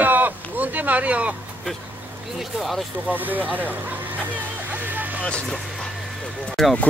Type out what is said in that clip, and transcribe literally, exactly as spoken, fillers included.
軍手もあるよ。いる人はあれ人株であれや。あ、しんど。